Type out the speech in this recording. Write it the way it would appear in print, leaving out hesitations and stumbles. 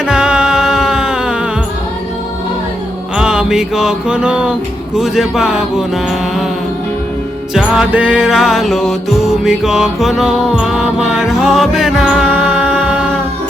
না, আমি কখনো খুঁজে পাবো না। চাঁদের আলো তুমি কখনো আমার হবে না।